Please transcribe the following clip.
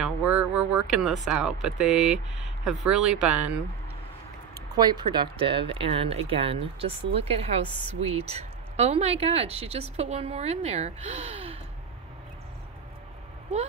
We're working this out, but they have really been quite productive. And again, just look at how sweet. Oh my God, she just put one more in there. What?